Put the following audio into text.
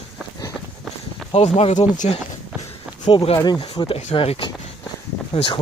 Half marathonnetje. Voorbereiding voor het echt werk. Dat is gewoon.